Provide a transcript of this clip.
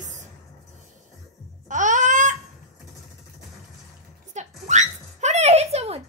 Stop. How did I hit someone?